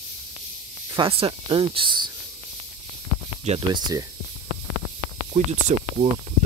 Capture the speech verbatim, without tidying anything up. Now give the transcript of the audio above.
Faça antes de adoecer. Cuide do seu corpo,